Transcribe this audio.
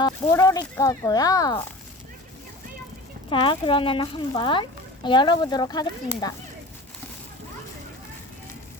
모로리 거고요. 자, 그러면 한번 열어보도록 하겠습니다.